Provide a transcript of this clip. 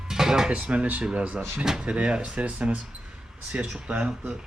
Pilav esmerleşir biraz daha. Şimdi tereyağı ister istemez ısıya çok dayanıklı.